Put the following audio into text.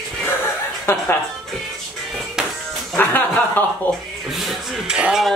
Ow. Bye.